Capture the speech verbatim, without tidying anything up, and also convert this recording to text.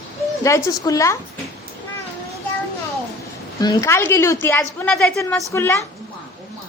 जायचं स्कूलला? हं, काल गेली होती, आज पुन्हा जायचं ना मग स्कूलला?